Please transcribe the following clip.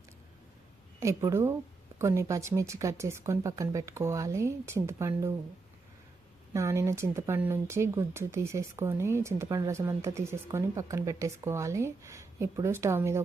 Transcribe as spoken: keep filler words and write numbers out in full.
ఇప్పుడు కొన్ని పచ్చిమిర్చి కట్ చేసుకొని పక్కన పెట్టుకోవాలి. చింతపండు, నానిన చింతపండు నుంచి గుజ్జు తీసేసుకొని, చింతపండు రసం అంతా తీసేసుకొని పక్కన పెట్టేసుకోవాలి. ఇప్పుడు స్టవ్ మీద.